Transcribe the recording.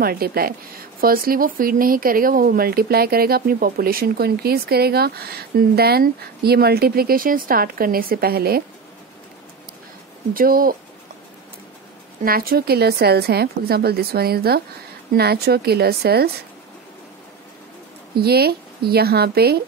Multiply. Firstly वो feed नहीं करेगा, वो मल्टीप्लाई करेगा, अपनी पॉपुलेशन को इंक्रीज करेगा। Then ये मल्टीप्लिकेशन स्टार्ट करने से पहले जो natural killer cells हैं, for example this one is the natural killer cells, ये यहाँ पे।